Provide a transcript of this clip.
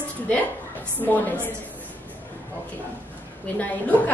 To the smallest. Okay. When I look